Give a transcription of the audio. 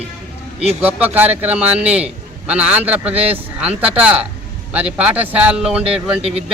ఈ గొప్ప కార్యక్రమాన్ని మన ఆంధ్రప్రదేశ్ అంతటా మరి పాఠశాలలో ఉండేటువంటి.